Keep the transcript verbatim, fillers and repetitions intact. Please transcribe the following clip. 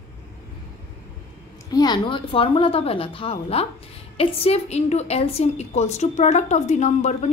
यहाँ हेर्नु, फर्मुला तपाईँहरूलाई थाहा होला, H C F into L C M equals to product of the number पनि।